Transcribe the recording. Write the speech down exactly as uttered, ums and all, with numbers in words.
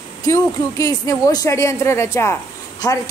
क्यों? क्योंकि इसने वो षड्यंत्र रचा हर।